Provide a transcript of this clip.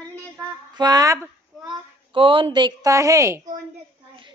ख्वाब कौन देखता है? कौन देखता है?